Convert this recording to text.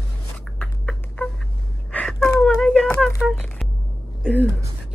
Oh my gosh. Ooh.